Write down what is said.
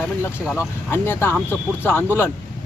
साहेबांनी लक्ष घालावं, अन्यथा आमचं पुढचं आंदोलन.